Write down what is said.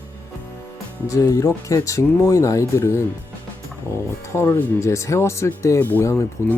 이제 이렇게 직모인 아이들은 털을 이제 세웠을 때 모양을 보는